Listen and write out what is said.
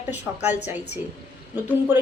একটা সকাল চাইছে, নতুন করে।